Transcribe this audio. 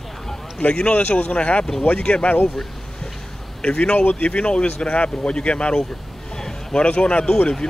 Like, you know that shit was gonna happen. Why you get mad over it? If you know it's gonna happen, why you get mad over it? Might as well not do it if you